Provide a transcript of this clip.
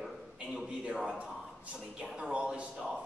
And you'll be there on time. So they gather all his stuff.